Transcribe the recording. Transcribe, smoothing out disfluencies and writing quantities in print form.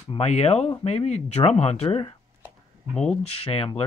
Mael, maybe? Drum Hunter. Mold Shambler.